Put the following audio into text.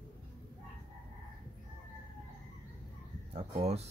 Tapos,